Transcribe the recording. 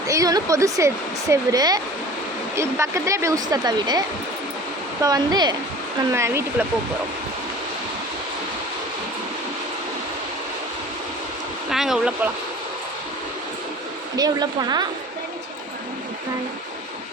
இது வந்து பொது செவுரு. இதுக்கு பக்கத்தில் அப்படியே உஸ்தாத்தா வீடு. இப்போ வந்து நம்ம வீட்டுக்குள்ளே போக போகிறோம். வாங்க உள்ளே போகலாம். அப்படியே உள்ளே போனால்.